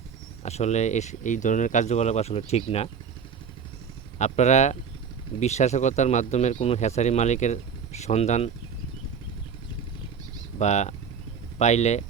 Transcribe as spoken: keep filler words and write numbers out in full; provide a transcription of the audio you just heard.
আসলে এই ধরনের কার্যকলাপ আসলে ঠিক না। আপনারা বিশ্বাসকতার মাধ্যমে কোনো হ্যাচারি মালিকের সন্ধান বা পাইলে।